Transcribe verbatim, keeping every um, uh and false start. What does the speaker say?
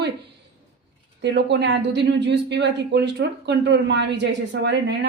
હોય તે લોકોને આ દૂધીનું જ્યુસ પીવાથી કોલેસ્ટ્રોલ કંટ્રોલમાં આવી જાય છે. સવારે નૈણા.